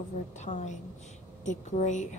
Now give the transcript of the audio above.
Over time, the great.